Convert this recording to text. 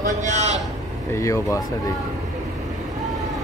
ये बस है, देखिए।